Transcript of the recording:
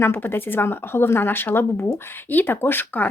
Нам попадеться з вами головна наша лабубу і також карта.